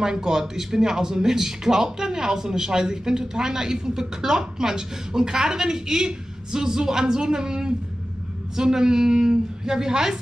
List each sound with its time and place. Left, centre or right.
0.0 s speech: right